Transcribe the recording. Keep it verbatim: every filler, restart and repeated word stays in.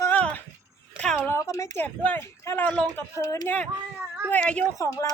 ก็ เข่าเราก็ไม่เจ็บด้วย ถ้าเราลงกับพื้นเนี่ย ด้วยอายุของเรา